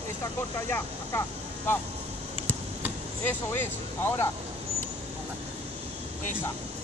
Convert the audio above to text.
Esta corta ya, acá, vamos. Eso es. Ahora, esa.